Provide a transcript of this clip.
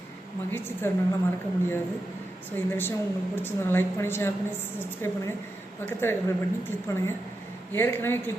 மகிழ்ச்சி தருணங்களை மறக்க முடியாது. ஸோ இந்த விஷயம் உங்களுக்கு பிடிச்சிருந்தா லைக் பண்ணி, ஷேர் பண்ணி, சப்ஸ்கிரைப் பண்ணுங்கள். பக்கத்தில் இருக்கிற பெல் பட்டனையும் கிளிக் பண்ணுங்கள். ஏற்கனவே கிளிக்.